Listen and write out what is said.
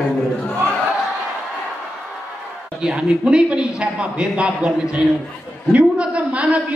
कि हामी कुनै पनि हिसाबमा भेदभाव गर्ने छैनौँ। न्यूनतम मानवीय।